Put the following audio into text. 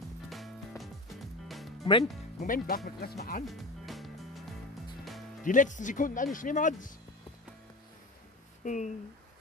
Moment, Moment, lass mal an. Die letzten Sekunden eines Schneemanns.